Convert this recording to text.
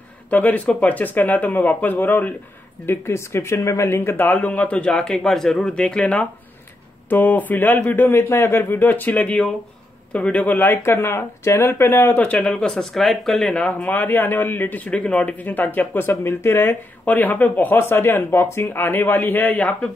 तो अगर इसको परचेस करना है तो मैं वापस बोल रहा हूँ, डिस्क्रिप्शन में मैं लिंक डाल दूंगा, तो जाके एक बार ज़रूर देख लेना। तो फिलहाल वीडियो में इतना ही। अगर वीडियो अच्छी लगी हो तो वीडियो को लाइक करना, चैनल पे नया हो तो चैनल को सब्सक्राइब कर लेना हमारी आने वाली लेटेस्ट वीडियो की नोटिफिकेशन, ताकि आपको सब मिलते रहे। और यहाँ पे बहुत सारी अनबॉक्सिंग आने वाली है, यहाँ पे।